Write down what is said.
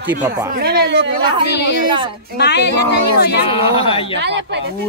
Aquí, papá. Vaya, ya te dijo ya. Dale, pues.